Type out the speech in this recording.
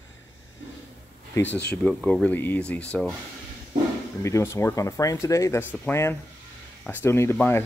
Pieces should go really easy. So I'm gonna be doing some work on the frame today. That's the plan. I still need to buy